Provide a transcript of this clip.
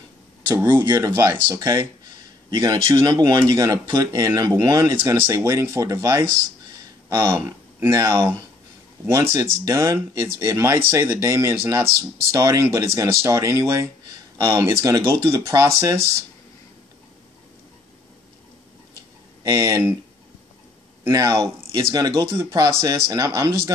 To root your device, okay? You're going to choose number one. You're going to put in number one. It's going to say waiting for device. Now, once it's done, it might say that Damien's not starting, but it's going to start anyway. It's going to go through the process. And now it's going to go through the process, and I'm just going